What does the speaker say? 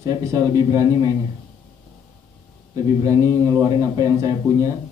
Saya bisa lebih berani mainnya, lebih berani ngeluarin apa yang saya punya.